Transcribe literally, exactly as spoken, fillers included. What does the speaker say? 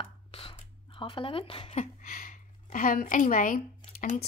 Half eleven? um, anyway, I need to